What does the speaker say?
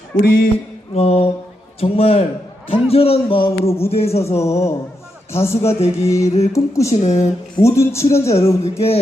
우리 정말 간절한 마음으로 무대에 서서 가수가 되기를 꿈꾸시는 모든 출연자 여러분들께.